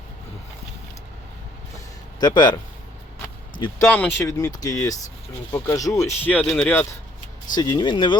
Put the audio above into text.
Тепер і там ще відмітки є. Покажу ще один ряд сидінь. Він невеликий.